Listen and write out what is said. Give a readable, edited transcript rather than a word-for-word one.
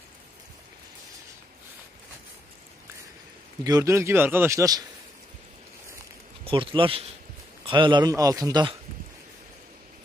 Gördüğünüz gibi arkadaşlar, kurtlar kayaların altında.